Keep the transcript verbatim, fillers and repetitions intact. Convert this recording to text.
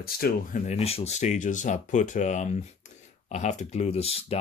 It's still in the initial stages. I put, um, I have to glue this down.